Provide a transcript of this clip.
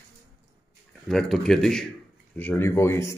Jak to kiedyś, żeliwo i